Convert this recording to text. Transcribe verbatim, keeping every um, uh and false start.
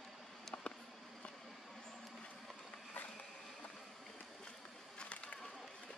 (no speech)